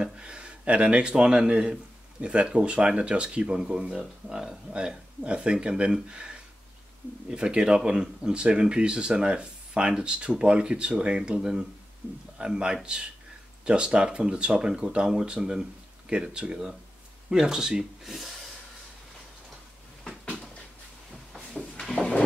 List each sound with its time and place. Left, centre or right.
0.0 s speech: right